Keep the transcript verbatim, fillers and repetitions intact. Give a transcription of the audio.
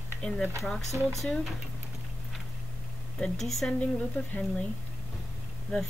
In the proximal tube, the descending loop of Henle, the